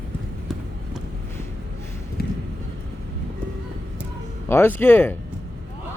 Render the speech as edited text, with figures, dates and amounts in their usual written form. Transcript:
나이스 키.